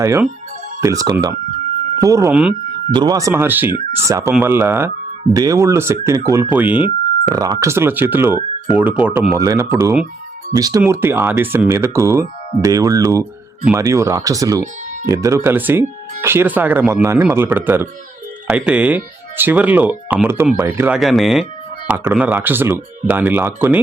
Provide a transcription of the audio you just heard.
తెలుసుకుందాం. పూర్వం దుర్వాస మహర్షి శాపం వల్ల దేవుళ్ళు శక్తిని కోల్పోయి రాక్షసుల చేతిలో ఓడిపోవటం మొదలైనప్పుడు విష్ణుమూర్తి ఆదేశం మీదకు దేవుళ్ళు మరియు రాక్షసులు ఇద్దరూ కలిసి క్షీరసాగర మథనాన్ని మొదలు పెడతారు. అయితే చివరిలో అమృతం బయటికి రాగానే అక్కడున్న రాక్షసులు దాన్ని లాక్కొని.